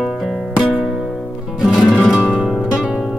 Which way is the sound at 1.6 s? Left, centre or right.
Centre.